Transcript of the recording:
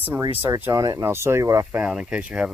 Some research on it, and I'll show you what I found in case you're having